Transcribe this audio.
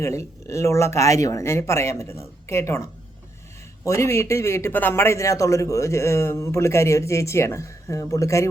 കളിലുള്ള കാര്യമാണ് ഞാൻ പറയാൻ പറ്റുന്നത്, കേട്ടോണം. ഒരു വീട്ടിൽ ഇപ്പം നമ്മുടെ ഇതിനകത്തുള്ളൊരു പുള്ളിക്കാരി, ഒരു ചേച്ചിയാണ്. പുള്ളിക്കാരി.